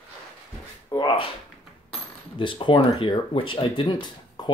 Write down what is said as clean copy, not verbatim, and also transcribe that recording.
This corner here, which I didn't